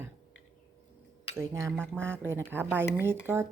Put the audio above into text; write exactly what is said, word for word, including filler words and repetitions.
สวยงามมากๆเลยนะคะ ใบมีดก็